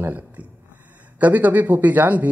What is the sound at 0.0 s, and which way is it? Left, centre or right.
Speech, right.